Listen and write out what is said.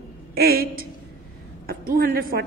8। अब 240।